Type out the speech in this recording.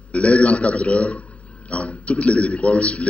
Les encadreurs dans toutes les écoles sur.